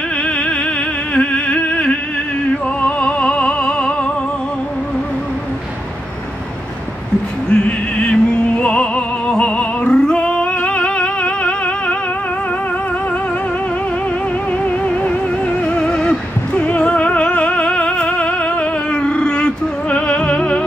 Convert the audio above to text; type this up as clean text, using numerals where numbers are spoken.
Chi muore per te.